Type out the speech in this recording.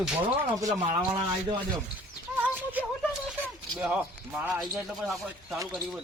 બોલો ને, પેલા માળા વાળા આવી જવા દો. બે હો, માળા આવી જાય એટલે પછી આપણે ચાલુ કરી.